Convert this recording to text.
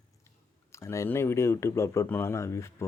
நான் என்ன வீடியோ யூடியூப்பில் அப்லோட் பண்ணாலும் வியூஸ் போகும்.